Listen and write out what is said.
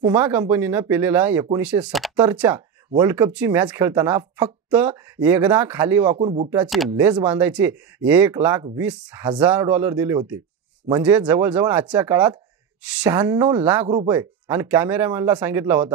पुमा कंपनीनं पेलेला 1970च्या world कपची match खेळताना फक्त एकदा खाली वाकून बुटाची लेस बांधायचे $1,20,000 दिले होते. म्हणजे जवळजवळ आजच्या काळात 96 लाख रुपये. आणि कॅमेरामॅनला सांगितलं होता.